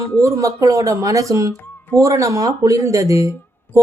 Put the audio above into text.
ஊர் மக்களோட மனசும் பூரணமா குளிர்ந்தது.